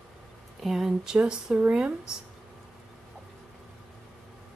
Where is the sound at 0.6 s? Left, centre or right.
Centre.